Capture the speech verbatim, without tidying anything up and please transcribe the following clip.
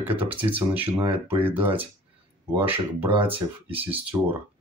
Как эта птица начинает поедать ваших братьев и сестер.